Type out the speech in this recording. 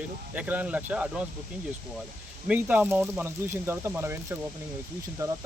ఎకరానికి 1 లక్ష advance booking చేసుకోవాలి. మిగతా అమౌంట్ మనం చూసిన తర్వాత, మన వెంచర్ ఓపెనింగ్ చూసిన తర్వాత.